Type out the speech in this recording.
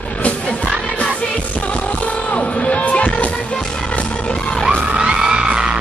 Και θα με μαζί σου.